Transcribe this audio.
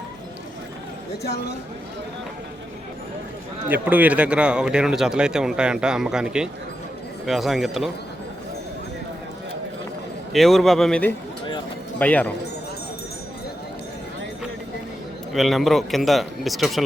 ఎప్పుడు వీరి దగ్గర 1-2 జతలు అయితే ఉంటాయంట అమ్మకానికి వ్యవసాయం గిత్తలు. ఏ ఊరు బాబా మీది? బయ్యారం. వీళ్ళ నెంబరు కింద డిస్క్రిప్షన్.